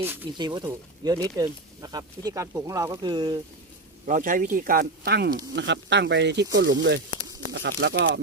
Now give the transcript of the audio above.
อินทรีย์วัตถุเยอะนิดนึงนะครับ วิธีการปลูกของเราก็คือ เราใช้วิธีการตั้งนะครับ ตั้งไปที่ก้นหลุมเลยนะครับ แล้วก็